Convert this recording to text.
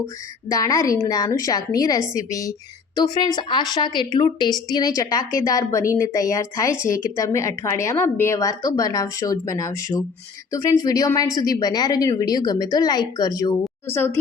દાણા રીંગણાનું શાકની રેસીપી. તો ફ્રેન્ડ્સ, આ શાક એટલું ટેસ્ટી અને ચટાકેદાર બનીને તૈયાર થાય છે કે તમે અઠવાડિયામાં બે વાર તો બનાવશો જ બનાવશો. તો ફ્રેન્ડ્સ, વિડીયોમાં એન્ડ સુધી બન્યા રહેજો. વિડીયો ગમે તો લાઇક કરજો. તો સૌથી